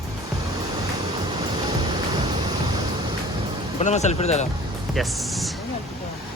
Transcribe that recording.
ഇവിടെ നമ്മൾ സെൽഫി എടുത്താലോ? യെസ്.